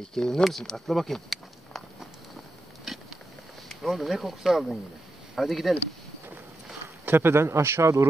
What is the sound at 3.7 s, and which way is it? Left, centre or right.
Speech, centre.